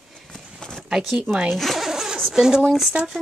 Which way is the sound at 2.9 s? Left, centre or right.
Right.